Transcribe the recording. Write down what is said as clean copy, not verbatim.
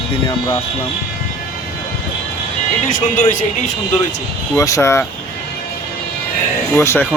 দিনে আমরা আসলাম। এটাই সুন্দর হয়েছে, এটাই সুন্দর হয়েছে। কুয়াশা কুয়াশা এখন।